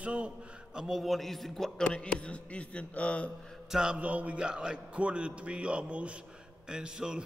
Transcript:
Soon. I'm over on the Eastern time zone. We got like 2:45 almost, and so the